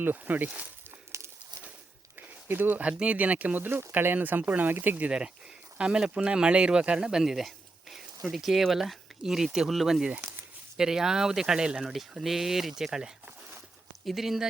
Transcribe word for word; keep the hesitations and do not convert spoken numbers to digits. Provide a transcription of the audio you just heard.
ಹುಲ್ಲು ನೋಡಿ, ಇದು ಹದಿನೈದು ದಿನಕ್ಕೆ ಮೊದಲು ಕಳೆಯನ್ನು ಸಂಪೂರ್ಣವಾಗಿ ತೆಗೆದಿದ್ದಾರೆ. ಆಮೇಲೆ ಪುನಃ ಮಳೆ ಇರುವ ಕಾರಣ ಬಂದಿದೆ ನೋಡಿ. ಕೇವಲ ಈ ರೀತಿಯ ಹುಲ್ಲು ಬಂದಿದೆ, ಬೇರೆ ಯಾವುದೇ ಕಳೆ ಇಲ್ಲ ನೋಡಿ, ಒಂದೇ ರೀತಿಯ ಕಳೆ. ಇದರಿಂದ.